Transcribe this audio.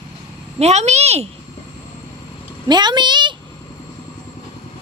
Mehaomi! Mehaomi!